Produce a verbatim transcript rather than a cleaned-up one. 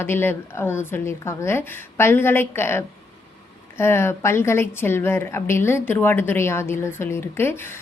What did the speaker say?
ஆதியில் அவங்க சொல்லியிருக்காங்க. பல்கலை க பல்கலை செல்வர் அப்படின்னு திருவாடுதுறை ஆதீனம் சொல்லியிருக்கு.